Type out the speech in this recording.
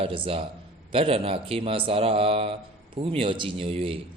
တစ ဘဒ္ဒန္တခေမာစာရအား ဖူးမြော်ကြည်ညို၍